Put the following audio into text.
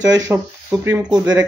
Supreme কোর্টের।